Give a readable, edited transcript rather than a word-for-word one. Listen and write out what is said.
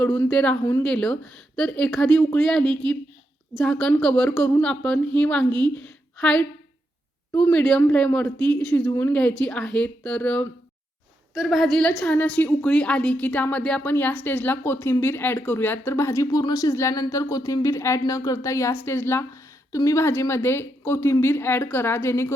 कडून ते राहून गेलं. तर एखादी उकळी आली की झाकण कवर करून आपण ही वांगी हाय टू मीडियम फ्लेमवरती शिजवून घ्यायची आहे. तर भाजीला छान अशी उकळी आली की त्यामध्ये आपण या स्टेजला कोथिंबीर ॲड करूयात. तर भाजी पूर्ण शिजल्यानंतर कोथिंबीर ॲड न करता या स्टेजला तुम्ही भाजीमध्ये कोथिंबीर ॲड करा, जेणेकरून.